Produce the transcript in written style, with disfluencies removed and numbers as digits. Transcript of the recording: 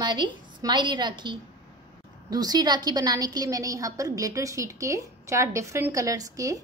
हमारी स्माइली राखी। दूसरी राखी बनाने के लिए मैंने यहाँ पर ग्लिटर शीट के 4 डिफरेंट कलर्स के।